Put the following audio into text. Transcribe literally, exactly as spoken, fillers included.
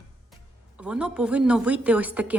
Воно повинно вийти ось таким.